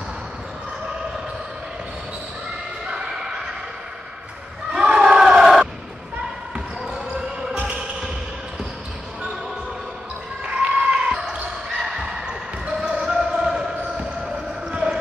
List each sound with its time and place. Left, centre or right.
2.9 s basketball bounce: centre
4.7 s crowd: centre
6.5 s basketball bounce: centre
10.4 s basketball bounce: centre